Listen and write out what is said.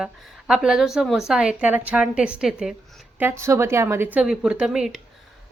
आपला जो समोसा आहे त्याला छान टेस्ट येते. त्याचसोबत यामध्ये चवीपुरतं मीठ.